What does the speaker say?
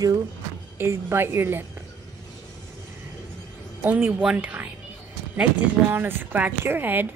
Do is bite your lip. Only one time. Next is we want to scratch your head.